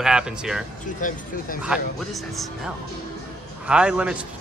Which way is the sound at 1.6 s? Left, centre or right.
Centre.